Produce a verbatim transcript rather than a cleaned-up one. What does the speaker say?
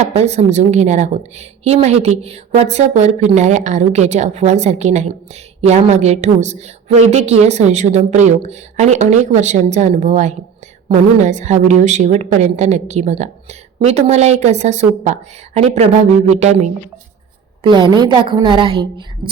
आपण समजून घेणार आहोत. ही माहिती व्हॉट्सअपवर फिरणाऱ्या आरोग्याच्या अफवांसारखी नाही. यामागे ठोस वैद्यकीय संशोधन, प्रयोग आणि अनेक वर्षांचा अनुभव आहे. म्हणूनच हा व्हिडिओ शेवटपर्यंत नक्की बघा. मी तुम्हाला एक असा सोपा आणि प्रभावी व्हिटॅमिन प्लॅनही दाखवणार आहे.